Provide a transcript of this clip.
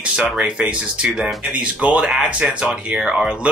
Sunray faces to them. And these gold accents on here are a little